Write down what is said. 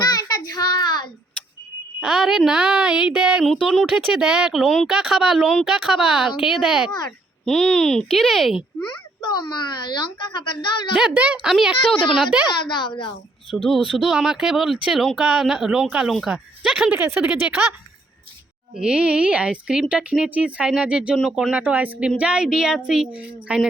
এটা ঝাল। আরে না, এই দেখ নূতন উঠেছে, দেখ লঙ্কা খাবার, লঙ্কা খাবার খেয়ে দেখ। কি রে? তো মা লঙ্কা খাবার দাও। দে দে, আমি একটাও দেবো না, দে। দাও দাও। শুধু শুধু আমাকে বলছে লঙ্কা না, লঙ্কা লঙ্কা। যেখান থেকে সেদিকে যে খা। এই আইসক্রিমটা কিনেছি সাইনাজের জন্য, কর্ণাটক আইসক্রিম, যাই দিয়ে আসি সাইনাজ।